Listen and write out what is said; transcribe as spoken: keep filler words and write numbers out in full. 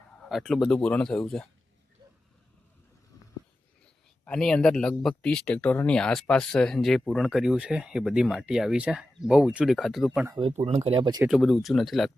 આટલું બધું પૂરણ થયું છે. આની અંદર લગભગ ત્રીસ ટ્રેક્ટરોની આસપાસ જે પૂરણ કર્યું છે એ બધી માટી આવી છે. બહુ ઊંચું દેખાતું હતું, પણ હવે પૂરણ કર્યા પછી એટલું બધું ઊંચું નથી લાગતું.